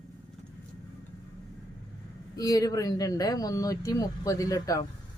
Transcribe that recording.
ഈ ഒരു പ്രിന്റ് ഉണ്ട് 330-ൽ കേട്ടോ.